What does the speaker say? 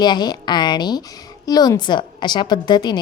आहे आणि लोणचं अशा पद्धतीने.